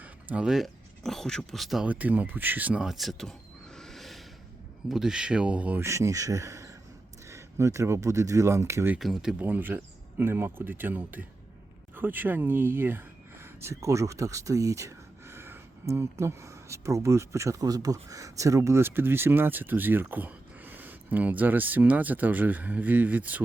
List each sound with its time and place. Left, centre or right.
0.0 s a sound: right
0.4 s speech: centre
1.0 s speech: centre
1.8 s speech: right
2.7 s speech: centre
3.8 s a sound: centre
4.9 s speech: centre
5.8 s speech: right
9.0 s speech: centre
9.4 s speech: right
17.7 s speech: right